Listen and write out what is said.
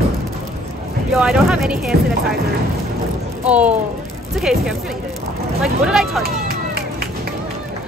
Yo, I don't have any hand sanitizer. Oh, it's okay, it's okay. I'm just gonna eat it. Like, what did I touch?